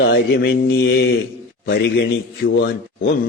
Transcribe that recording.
കാര്യമെന്നിയേ പരിഗണിക്കുവാൻ.